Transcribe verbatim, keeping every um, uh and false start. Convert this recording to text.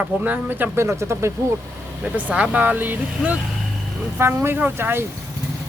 ผมนะ ไม่จำเป็นเราจะต้องไปพูดในภาษาบาลีลึกๆ มันฟังไม่เข้าใจ